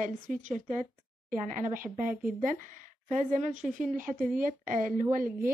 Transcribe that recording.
السويتشيرتات يعني أنا بحبها جدا. فزي ما أنتم شايفين الحتة ديت اللي هو الجيب.